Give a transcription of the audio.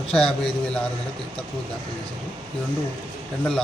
1,55,600కి తక్కువ దాఖలు చేశారు. ఈ రెండు టెండర్లు.